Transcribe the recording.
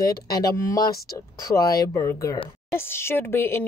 And a must try burger. This should be in